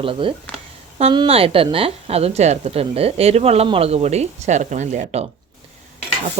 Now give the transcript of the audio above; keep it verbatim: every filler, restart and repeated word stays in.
ഉള്ളത് നന്നായിട്ട് തന്നെ അതും ചേർത്തിട്ടുണ്ട്. എരിവുള്ള മുളക് പൊടി ചേർക്കണില്ല കേട്ടോ. അപ്പോൾ.